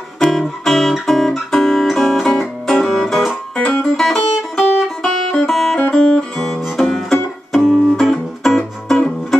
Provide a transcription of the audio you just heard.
(no speech)